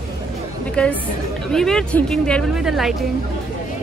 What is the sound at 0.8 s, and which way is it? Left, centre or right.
A woman's voice, centre.